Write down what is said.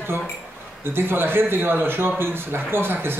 Detesto a la gente que va a los shoppings, las cosas que se